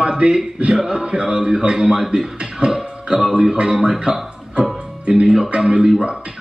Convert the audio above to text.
My dick. Yeah. Got all these hoes on my dick. Huh. Got all these hoes on my cock. Huh. In New York, I'm Milly Rock.